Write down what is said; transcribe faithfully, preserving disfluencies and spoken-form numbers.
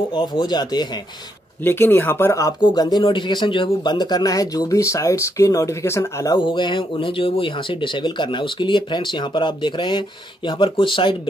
Of हो जाते हैं। लेकिन यहाँ पर आपको गंदे नोटिफिकेशन जो है वो बंद करना है। जो भी साइट्स के नोटिफिकेशन अलाउ हो गए हैं उन्हें जो है वो यहाँ से डिसेबल करना है। उसके लिए फ्रेंड्स यहाँ पर आप देख रहे हैं यहाँ पर कुछ साइट।